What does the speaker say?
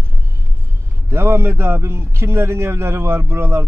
Devam et abim. Kimlerin evleri var buralarda?